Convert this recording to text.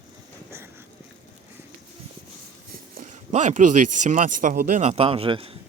Ну і плюс, дивіться, 17 година, там вже.